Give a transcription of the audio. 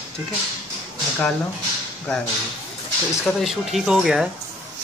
ठीक है, निकाल रहा हूँ, गायब हो गई। तो इसका तो इशू ठीक हो गया है।